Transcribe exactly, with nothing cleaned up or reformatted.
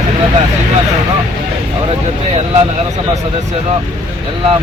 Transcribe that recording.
ನಗರದ ಶ್ರೀನಿವಾಸ್ ಅವರು, ಅವರ ಜೊತೆ ಎಲ್ಲ ನಗರಸಭಾ ಸದಸ್ಯರು, ಎಲ್ಲ.